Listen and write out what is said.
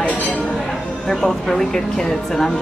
They're both really good kids, and I'm